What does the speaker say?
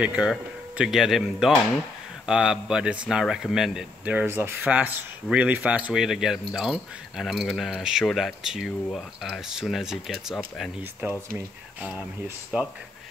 Kicker to get him down, but it's not recommended. There's a fast, really fast way to get him down, and I'm gonna show that to you as soon as he gets up and he tells me he's stuck.